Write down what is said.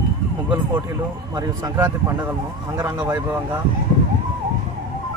ముగ్గుల పోటీలు మరియు సంక్రాంతి పండుగలను అంగరంగ వైభవంగా.